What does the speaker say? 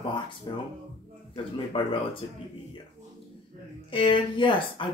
Box film that's made by Relativity Media. And yes, I